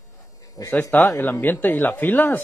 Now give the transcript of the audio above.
Pues ahí está el ambiente y la fila.